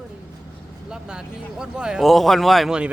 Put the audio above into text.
รับหน้าที่คอนวอยครับ โอ้ คอนวอยมื้อนี้